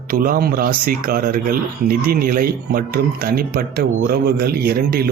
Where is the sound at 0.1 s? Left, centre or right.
Right.